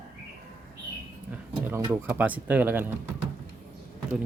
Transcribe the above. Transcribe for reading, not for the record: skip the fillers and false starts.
เดี๋ยวลองดู capacitor แล้วกันครับ